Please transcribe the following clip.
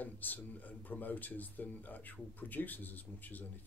And promoters than actual producers as much as anything.